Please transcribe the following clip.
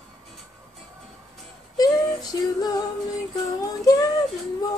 If you love me, go on, get involved.